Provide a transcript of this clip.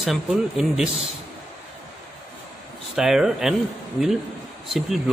Sample in this stirrer and we'll simply blow.